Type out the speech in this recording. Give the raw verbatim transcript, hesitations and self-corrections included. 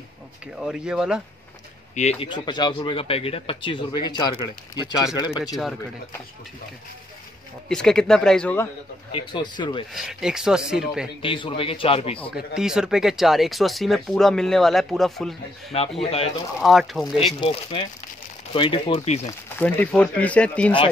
Okay, और ये वाला ये एक सौ पचास रुपए का पैकेट है, पच्चीस रुपए के चार कड़े। ये चार कड़े पच्चीस रुपए के चार पच्चीस रुपए के, कड़े, ठीक है। इसका कितना प्राइस होगा? एक सौ अस्सी रुपए, एक सौ अस्सी रुपये। तीस रुपए के चार पीस। ओके, तीस रुपये के चार, एक सौ अस्सी में पूरा मिलने वाला है, पूरा फुल। ये मैं आपको बता देता हूँ, आठ होंगे इसमें, एक बॉक्स में twenty four piece हैं, twenty four piece है, तीन साइज। आठ।